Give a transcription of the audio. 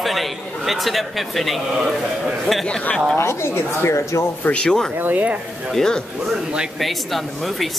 It's an epiphany. Yeah, I think it's spiritual for sure. Hell yeah. Yeah. Like based on the movie.